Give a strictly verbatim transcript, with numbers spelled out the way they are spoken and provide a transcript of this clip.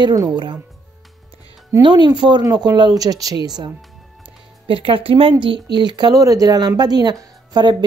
Per un'ora. Non in forno con la luce accesa, perché altrimenti il calore della lampadina farebbe